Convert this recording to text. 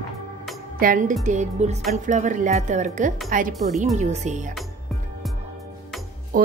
2 table cornflour ഇല്ലാത്തവർക്ക് അരിപ്പൊടിയും use ചെയ്യാം.